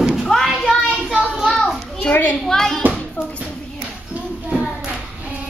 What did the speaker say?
Why are you so slow? Jordan, Why? Focus over here.